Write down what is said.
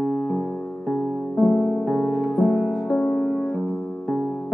(no speech)